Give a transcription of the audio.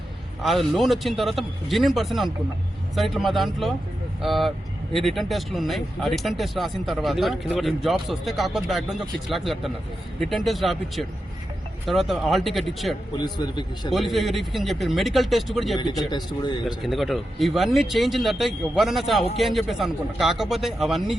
ఆ లోన్ వచ్చిన తర్వాత జెన్యున్ పర్సన్ అనుకున్నా. సార్, ఇట్లా మా దాంట్లో ఈ రిటన్ టెస్ట్లు ఉన్నాయి. ఆ రిటన్ టెస్ట్ రాసిన తర్వాత ఈ జాబ్స్ వస్తే, కాకపోతే బ్యాక్ నుంచి ఒక 6 లాక్స్ కట్టన్నారు. రిటన్ టెస్ట్ రాపిచ్చాడు, తర్వాత హాల్ టికెట్ ఇచ్చాడు. Police verification. Police verification చెప్పాడు, మెడికల్ టెస్ట్ కూడా చెప్పించాడు. టెస్ట్ కూడా. కింద కొట్టు. ఇవన్నీ చేయించిన తర్వాత ఎవరైనా సరే ఓకే అని చెప్పేసి అనుకున్నా. కాకపోతే అవన్నీ.